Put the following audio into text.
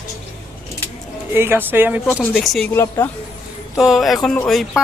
এই গাছে আমি প্রথম দেখছি এই গোলাপটা। তো এখন ওই।